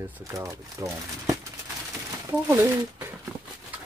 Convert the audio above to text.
Here's the garlic gone. Garlic!